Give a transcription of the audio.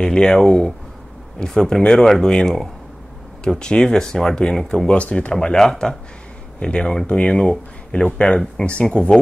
Ele foi o primeiro Arduino que eu tive, assim, o Arduino que eu gosto de trabalhar, tá? Ele é um Arduino, ele opera em 5 volts.